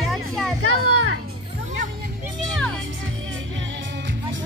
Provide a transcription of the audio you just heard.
Давай!